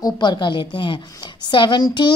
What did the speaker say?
ऊपर का लेते हैं। 17।